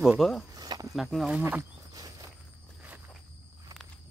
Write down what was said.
Bữa đặt ngon không?